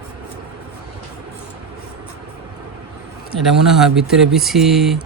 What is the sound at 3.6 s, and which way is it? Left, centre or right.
Speech, centre.